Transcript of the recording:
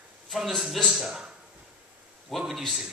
From this vista, what would you see?